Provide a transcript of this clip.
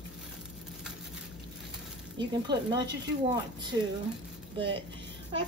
You can put much as you want to, but I